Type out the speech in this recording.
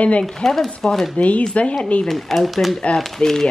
And then Kevin spotted these. They hadn't even opened up the